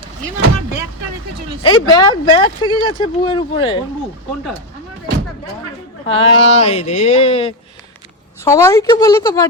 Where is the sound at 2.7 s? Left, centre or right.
Centre.